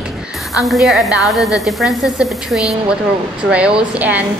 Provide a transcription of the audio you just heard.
Unclear about the differences between water drills and